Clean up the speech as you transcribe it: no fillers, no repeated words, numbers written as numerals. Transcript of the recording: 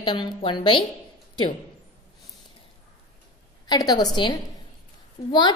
1/2. അടുത്ത question, what